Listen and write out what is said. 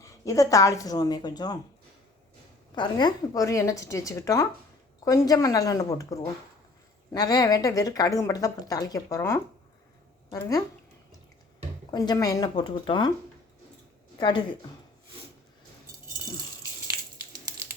இதை தாளிச்சிருவோமே கொஞ்சம். பாருங்கள், இப்போ ஒரு எண்ணெய் சட்டி வச்சுக்கிட்டோம். கொஞ்சமாக நல்லெண்ணெய் போட்டுக்கிடுவோம். நிறையா வேண்டாம், வெறும் கடுகு மட்டும் தான் போட்டு தாளிக்க போகிறோம். பாருங்கள், கொஞ்சமாக எண்ணெய் போட்டுக்கிட்டோம். கடுகு.